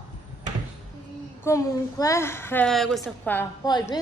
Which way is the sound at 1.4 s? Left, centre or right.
Centre.